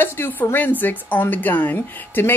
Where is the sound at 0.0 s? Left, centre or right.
Left.